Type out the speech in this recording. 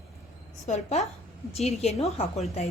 ಸ್ವಲ್ಪ ಜೀರಿಗೆಯನ್ನು ಹಾಕ್ಕೊಳ್ತಾ.